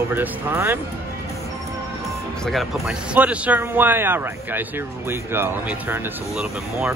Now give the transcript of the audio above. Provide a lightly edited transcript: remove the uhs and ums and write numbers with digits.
Over this time, because I got to put my foot a certain way. All right, guys, here we go. Let me turn this a little bit more.